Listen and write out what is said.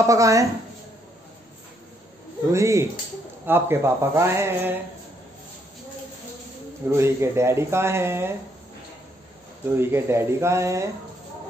पापा कहाँ हैं? रूही, आपके पापा कहाँ हैं? रूही के डैडी कहाँ हैं? रूही के डैडी कहाँ हैं?